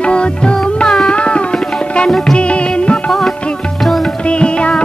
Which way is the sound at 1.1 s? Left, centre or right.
Left.